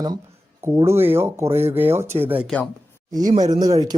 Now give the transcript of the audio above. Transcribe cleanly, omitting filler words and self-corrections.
കൂടുകയോ കുറയുകയോ ചെയ്തേക്കാം. ഈ മരുന്ന് കഴിക്കുമ്പോൾ.